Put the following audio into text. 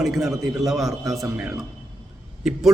മണിക്ക് നടത്തിയിട്ടുള്ള വാർത്താ സമ്മേളനം. ഇപ്പോൾ.